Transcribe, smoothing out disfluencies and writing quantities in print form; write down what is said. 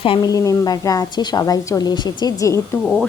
Family মেম্বাররা আছে, সবাই চলে এসেছে। যেহেতু ও